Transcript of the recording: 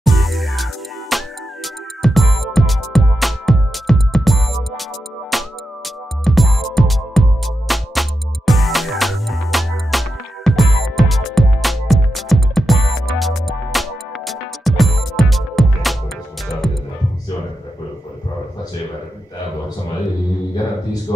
Che era poi responsabile della produzione, era quello che poi le prove le faceva, reclutavo, insomma, vi garantisco.